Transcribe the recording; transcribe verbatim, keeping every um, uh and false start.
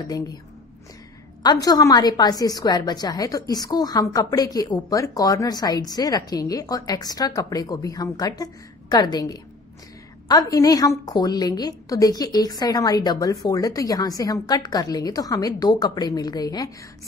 देंगे। अब जो हमारे पास ये स्क्वायर बचा है तो इसको हम कपड़े के ऊपर कॉर्नर साइड से रखेंगे और एक्स्ट्रा कपड़े को भी हम कट कर देंगे। अब इन्हें हम खोल लेंगे। तो देखिए एक साइड हमारी डबल फोल्ड है तो यहां से हम कट कर लेंगे तो हमें दो कपड़े मिल गए हैं।